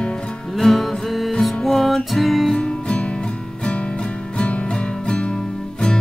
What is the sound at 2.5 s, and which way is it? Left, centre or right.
Music, left.